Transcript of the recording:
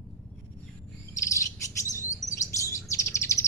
(no speech)